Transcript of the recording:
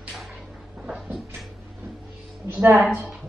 Ждать.